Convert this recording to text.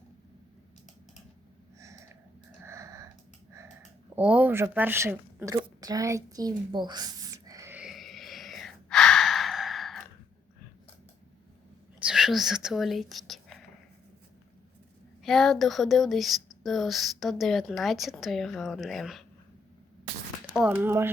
О, вже перший, третій бос. Це що за туалетики? Я доходив десь до 119-ї волны. О, може.